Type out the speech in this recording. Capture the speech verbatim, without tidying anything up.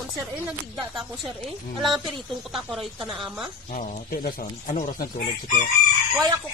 Sir, eh, nagigda ta ako, sir, eh. Mm. Alam nga piritong ko ta ko rin na ama. Oo, ti dason. Ano oras nagtulog si Kuya? Why ako.